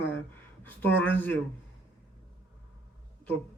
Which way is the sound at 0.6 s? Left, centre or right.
Centre.